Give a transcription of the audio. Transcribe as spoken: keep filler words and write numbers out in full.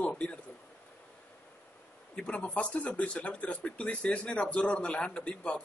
அப்படின்னு எடுத்துக்கணும். இப்போ நம்ம first சப்டிவிஷன்ல with respect to the stationary observer on the land அப்படின்னு பார்க்கும்.